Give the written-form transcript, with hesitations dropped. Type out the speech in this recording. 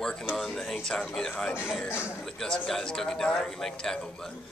Working on the hang time, get it high in the air. Got some guys go get down there and make a tackle, but.